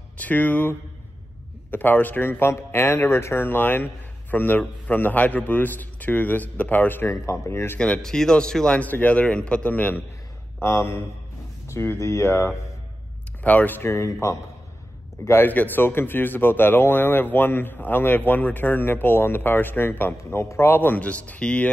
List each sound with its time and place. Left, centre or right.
0.2 s a man's voice: left
3.4 s a man's voice: left
7.1 s speech: left
7.8 s speech: centre
8.7 s a man's voice: left
10.6 s speech: left
13.4 s a man's voice: left
13.8 s speech: left
15.4 s a man's voice: left